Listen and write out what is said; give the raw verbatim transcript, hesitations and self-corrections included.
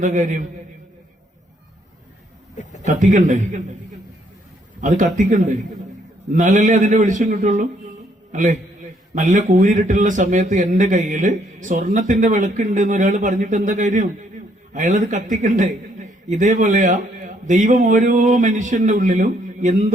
കാര്യം? കത്തിക്കണ്ടേ? അത് കത്തിക്കണ്ടേ? എന്നാലല്ലേ അതിന്റെ വെളിച്ചം കിട്ടുള്ളൂ, അല്ലേ? നല്ല കൂരിരുട്ടുള്ള സമയത്ത് എന്റെ കയ്യിൽ സ്വർണത്തിന്റെ വിളക്കുണ്ട് എന്ന് ഒരാൾ പറഞ്ഞിട്ട് എന്താ കാര്യം? അയാളത് കത്തിക്കണ്ടേ? ഇതേപോലെയാ ദൈവം ഓരോ മനുഷ്യന്റെ ഉള്ളിലും എന്ത്.